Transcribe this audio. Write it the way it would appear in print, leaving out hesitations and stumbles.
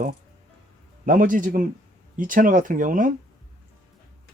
나머지 지금 이 채널 같은 경우는.